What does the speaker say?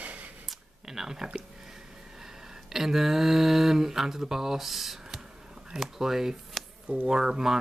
And now I'm happy. And then onto the boss. I play 4 Mono.